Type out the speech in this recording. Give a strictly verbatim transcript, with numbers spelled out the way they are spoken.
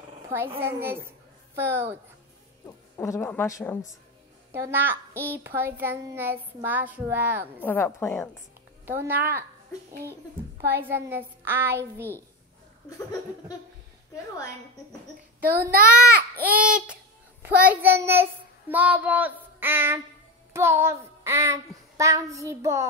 Poisonous food. What about mushrooms? Do not eat poisonous mushrooms. What about plants? Do not eat poisonous ivy. Good one. Do not eat poisonous marbles and balls and bouncy balls.